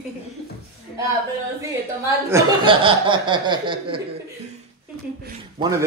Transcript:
Ah, pero sigue tomando. One of